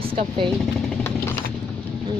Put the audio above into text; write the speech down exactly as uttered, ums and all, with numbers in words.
Cafe.